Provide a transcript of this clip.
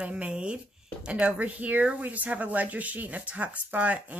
I made. And over here, we just have a ledger sheet and a tuck spot.